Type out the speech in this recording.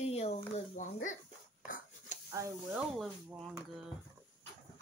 You'll live longer. I will live longer.